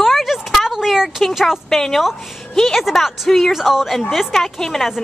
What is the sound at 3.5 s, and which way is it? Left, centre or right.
A woman's voice, centre.